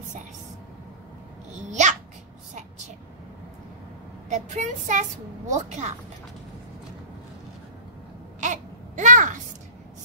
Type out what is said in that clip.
Yuck, said Chip. The princess woke up. At last,